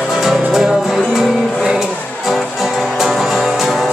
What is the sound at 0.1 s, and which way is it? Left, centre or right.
Music, centre.